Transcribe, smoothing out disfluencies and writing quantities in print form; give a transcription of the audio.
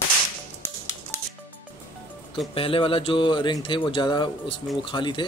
तो पहले वाला जो रिंग थे वो ज़्यादा उसमें वो खाली थे।